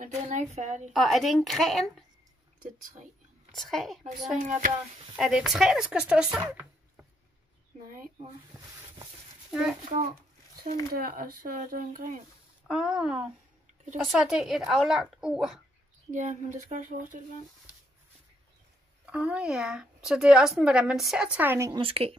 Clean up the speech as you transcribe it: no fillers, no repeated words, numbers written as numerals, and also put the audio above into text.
Men den er ikke færdig. Og er det en gren? Det er træ. Træ. Og så hænger der. Er det et træ, der skal stå sådan? Nej, mor. Nej. Det går sådan der, og så er der en gren. Åh. Og så er det et aflangt ur. Ja, men det skal også forestille vand. Åh ja. Så det er også sådan, hvordan man ser tegningen måske.